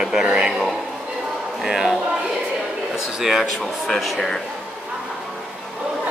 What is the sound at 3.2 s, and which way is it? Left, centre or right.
Speech, centre.